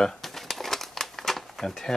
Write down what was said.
antenna.